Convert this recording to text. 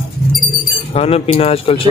खाना पीना आजकल।